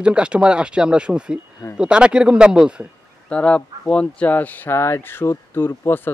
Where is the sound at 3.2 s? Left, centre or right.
Centre.